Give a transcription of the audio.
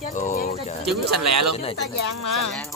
Ồ trời. Trứng xanh lè luôn. Trứng này vàng mà.